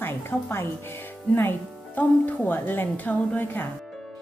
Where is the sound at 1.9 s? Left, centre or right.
Left.